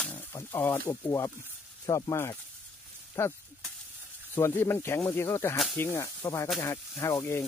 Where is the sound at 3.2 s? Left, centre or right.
Centre.